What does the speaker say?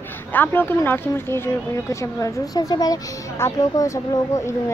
आप लोगों के मैं नॉर्थ की मुश्किल सबसे पहले आप लोगों को सब लोगों को ईद।